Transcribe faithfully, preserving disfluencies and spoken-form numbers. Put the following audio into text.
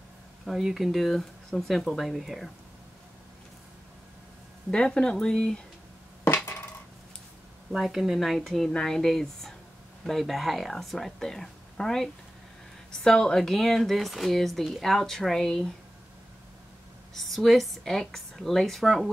Or you can do some simple baby hair. Definitely like in the nineteen nineties baby house right there. All right. So again, this is the Outre Swiss X Lace Front.